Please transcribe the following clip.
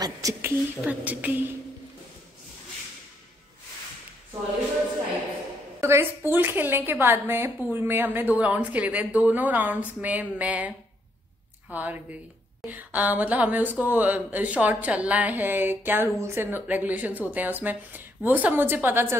बच गई, बच गई। तो गाइस पूल खेलने के बाद में पूल में हमने 2 राउंड्स खेले थे, दोनों राउंड्स में मैं हार गई। मतलब हमें उसको शॉर्ट चलना है, क्या rules and regulations होते हैं उसमें, वो सब मुझे पता चल।